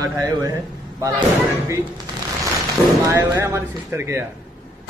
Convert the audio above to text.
आए हुए हैं बालाघाट MP, हम आए हुए हैं हमारी सिस्टर के यहाँ।